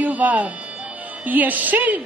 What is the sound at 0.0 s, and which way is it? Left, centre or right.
Music, right.